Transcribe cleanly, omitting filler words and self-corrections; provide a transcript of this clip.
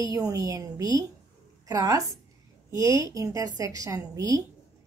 Union B cross A intersection B.